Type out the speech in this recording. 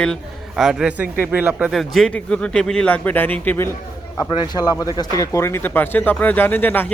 Dressing table, আপনাদের যে কোনো টেবিলই লাগবে, ডাইনিং টেবিল আপনারা ইনশাল্লাহ আমাদের কাছ থেকে করে নিতে পারছেন। তো আপনারা জানেন যে নাহিয়া।